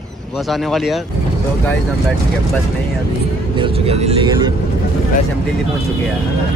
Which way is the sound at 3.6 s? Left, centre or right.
Centre.